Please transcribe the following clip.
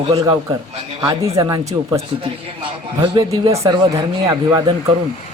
मोगलगावकर आदी जणांची उपस्थिती. भव्य दिव्य सर्वधर्मीय अभिवादन करून.